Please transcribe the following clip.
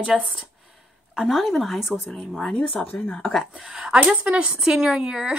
I'm not even a high school student anymore. I need to stop saying that. Okay. I just finished senior year.